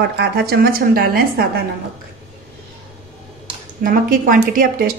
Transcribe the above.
और आधा चम्मच हम डाल रहे हैं सादा नमक। नमक की क्वांटिटी आप टेस्ट